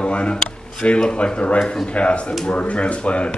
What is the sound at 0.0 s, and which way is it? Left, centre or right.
A man's voice, left.